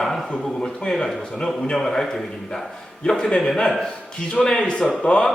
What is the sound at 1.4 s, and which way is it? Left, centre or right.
Speech, centre.